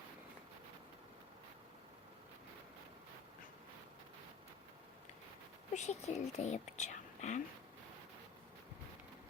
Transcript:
Bu şekilde yapacağım ben.